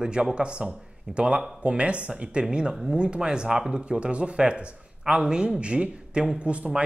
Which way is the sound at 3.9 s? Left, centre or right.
Right.